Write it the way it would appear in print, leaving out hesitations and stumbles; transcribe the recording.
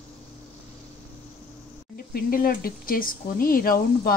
పిండిలో డిప్ చేసుకొని ఈ రౌండ్ బాల్.